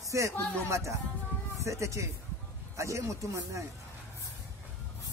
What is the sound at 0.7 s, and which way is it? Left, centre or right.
A man's voice, right.